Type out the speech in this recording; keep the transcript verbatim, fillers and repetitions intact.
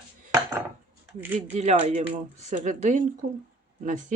Відділяємо серединку, насіння.